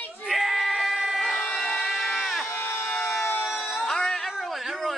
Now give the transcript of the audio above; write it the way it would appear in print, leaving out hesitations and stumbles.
Yeah! All right, everyone.